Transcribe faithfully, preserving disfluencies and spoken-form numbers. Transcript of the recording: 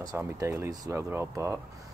That's all my dailies as well, they're all bought.